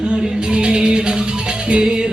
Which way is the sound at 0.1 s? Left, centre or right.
Right.